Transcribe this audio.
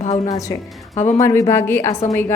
સંભાવના છે. હવામાન વિભાગે આ સમયગાળા.